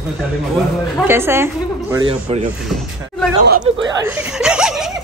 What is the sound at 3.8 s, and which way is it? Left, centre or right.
Speech, centre.